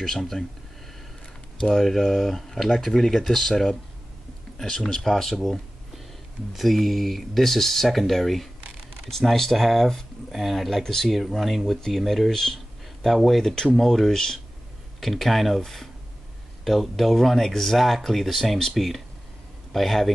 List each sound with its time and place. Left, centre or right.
0.2 s speech: centre
1.6 s speech: centre
5.0 s speech: centre